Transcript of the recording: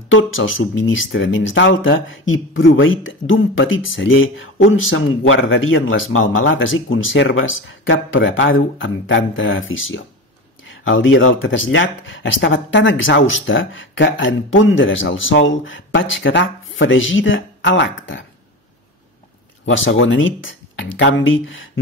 Tots els subministraments d'alta i proveït d'un petit celler on se'm guardarien les melmelades i conserves que preparo amb tanta afició. El dia del trasllat estava tan exhausta que, en pondre's el sol, vaig quedar fregida a l'acte. La segona nit, en canvi,